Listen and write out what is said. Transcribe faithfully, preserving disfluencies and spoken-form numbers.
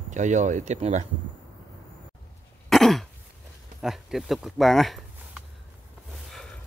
Cho vô để tiếp nha bạn. À, tiếp tục các bạn á.